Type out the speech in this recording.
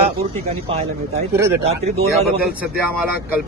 भरपूर ठिकाणी पाहायला मिळत आहे. रात्री 2 वाजेपासून. याबद्दल सध्या आम्हाला.